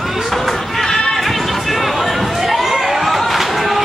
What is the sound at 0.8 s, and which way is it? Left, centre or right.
Music, centre.